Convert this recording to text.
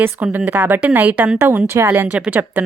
లాగేసుకుంటుంది కాబట్టి నైట్ అంతా ఉంచేయాలి అని చెప్పి చెప్తున్నారు.